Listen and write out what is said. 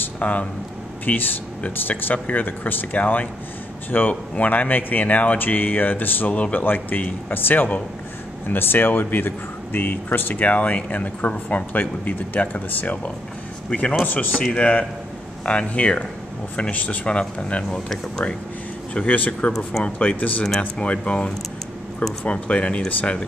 Piece that sticks up here, the crista galli. So when I make the analogy, this is a little bit like a sailboat, and the sail would be the crista galli, and the cribriform plate would be the deck of the sailboat. We can also see that on here. We'll finish this one up and then we'll take a break. So here's the cribriform plate. This is an ethmoid bone, cribriform plate on either side of the